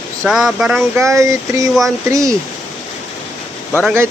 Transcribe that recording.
Sa Barangay 313. Barangay.